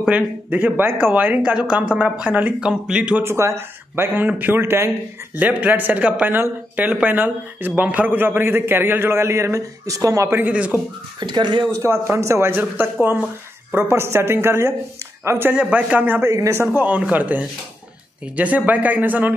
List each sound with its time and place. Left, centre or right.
0.0 s speech: centre
3.3 s a man's voice: right
5.4 s a man's voice: centre; by 10.3 s right
10.3 s a man's voice: centre
11.1 s speech: right
11.7 s a woman's voice: right
15.5 s a man's voice: centre
16.3 s a woman's voice: right
16.7 s a man's voice: centre